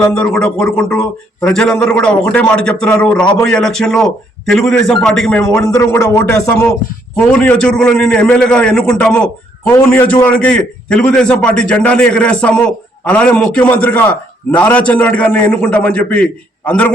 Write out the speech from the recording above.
అందరూ కూడా కోరుకుంటూ ప్రజలందరూ కూడా ఒకటే మాట చెప్తున్నారు, రాబోయే ఎలక్షన్లో తెలుగుదేశం పార్టీకి మేము అందరం కూడా ఓటేస్తాము, కోవూరు నియోజకవర్గంలో నేను ఎమ్మెల్యేగా ఎన్నుకుంటాము, కోవూరు నియోజకవర్గానికి తెలుగుదేశం పార్టీ జెండాని ఎగరేస్తాము, అలానే ముఖ్యమంత్రిగా నారా చంద్రబాబు గారిని ఎన్నుకుంటామని చెప్పి అందరూ.